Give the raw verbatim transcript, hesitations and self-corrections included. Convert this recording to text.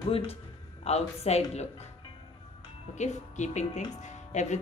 Good outside look. Okay, keeping things, everything.